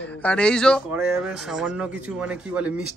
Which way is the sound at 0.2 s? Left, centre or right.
Centre.